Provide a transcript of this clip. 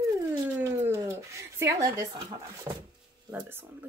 Ooh. See, I love this one. Hold on. Love this one.